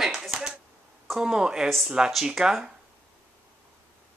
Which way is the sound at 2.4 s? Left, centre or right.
Centre.